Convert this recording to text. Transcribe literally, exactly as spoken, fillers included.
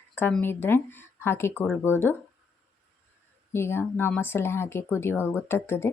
ಕಮ್ಮಿ ಇದ್ದರೆ ಹಾಕಿಕೊಳ್ಬೋದು. ಈಗ ನಾವು ಮಸಾಲೆ ಹಾಕಿ ಕುದಿಯುವಾಗ ಗೊತ್ತಾಗ್ತದೆ.